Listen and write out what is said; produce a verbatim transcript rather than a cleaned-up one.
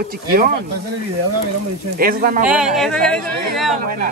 Chiquión. En el video, no, me dicho. Esa está más buena. Eh, eso ya lo hice en el video. Buena.